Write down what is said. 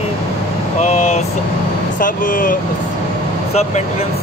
सब मेंटेनेंस।